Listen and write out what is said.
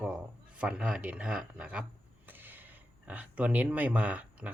ก็ฟัน 5 เด่น 5 นะครับ ตัวเน้นไม่มานะ